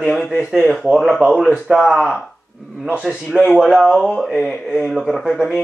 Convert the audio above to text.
Prácticamente este jugador Lapadula está, no sé si lo ha igualado en lo que respecta también.